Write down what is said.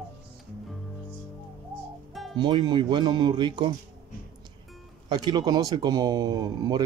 Muy, muy bueno, muy rico. Aquí lo conocen como